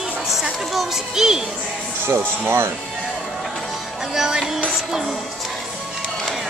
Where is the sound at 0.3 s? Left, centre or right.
Centre.